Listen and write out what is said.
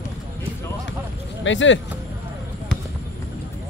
没事。